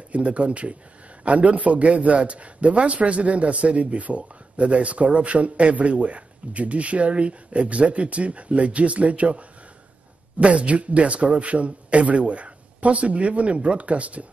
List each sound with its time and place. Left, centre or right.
0.1 s a man's voice: right